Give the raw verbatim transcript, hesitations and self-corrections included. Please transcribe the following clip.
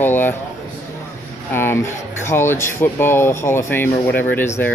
Um, College Football Hall of Fame or whatever it is there.